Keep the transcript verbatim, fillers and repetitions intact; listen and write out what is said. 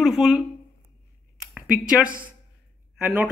Beautiful pictures and not.